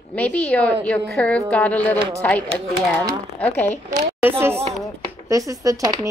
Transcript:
Maybe your curve got a little tight at the end. Okay. This is the technique.